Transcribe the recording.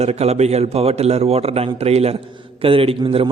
கலப்பைகள், power tiller, water tank, trailer, கதிரடிக்கும் இயந்திரம்.